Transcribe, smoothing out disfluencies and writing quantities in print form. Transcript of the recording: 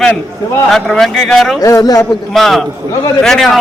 Doctor Venkaiah గారు, మా radio.